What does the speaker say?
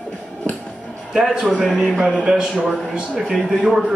That's what they mean by the best Yorkers. Okay, the Yorker.